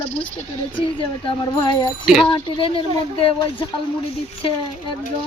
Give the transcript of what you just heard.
বুঝতে পেরেছি যে ওটা আমার ভাই আছে। হ্যাঁ, ট্রেনের মধ্যে ওই ঝালমুড়ি দিচ্ছে একজন।